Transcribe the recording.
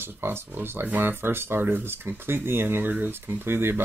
As possible. It's like when I first started, it was completely inward. It was completely about